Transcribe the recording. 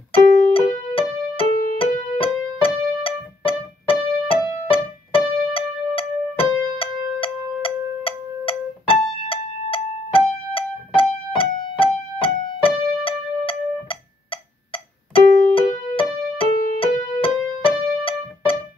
(no speech)